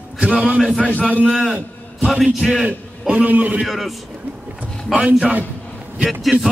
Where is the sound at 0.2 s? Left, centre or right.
Right.